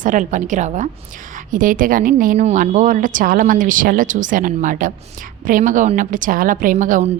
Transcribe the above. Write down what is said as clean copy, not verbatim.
పనికిరావా? ఇదైతే కానీ నేను అనుభవంలో చాలామంది విషయాల్లో చూశానన్నమాట. ప్రేమగా ఉన్నప్పుడు చాలా ప్రేమగా ఉండి.